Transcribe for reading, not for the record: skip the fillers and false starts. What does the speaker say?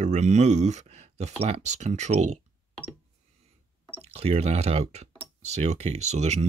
Remove the flaps control. Clear that out. Say OK. So there's